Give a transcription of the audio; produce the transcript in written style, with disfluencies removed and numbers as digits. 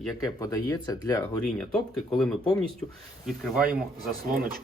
Яке подається для горіння топки, коли ми повністю відкриваємо заслоночку.